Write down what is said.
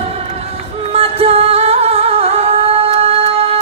מה טוב.